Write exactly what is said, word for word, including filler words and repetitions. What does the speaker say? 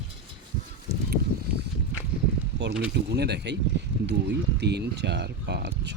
পরগুলো একটু গুনে দেখাই, দুই তিন চার পাঁচ।